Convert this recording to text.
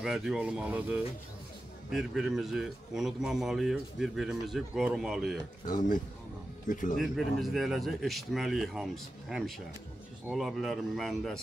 Əbədi olmalıdır. Bir-birimizi unutmamalıyıq, bir-birimizi qorumalıyıq. Amin. Mütləq. Bir-birimizi də eləcə eşitməliyik hamısı, həmişə. Ola bilər məndə.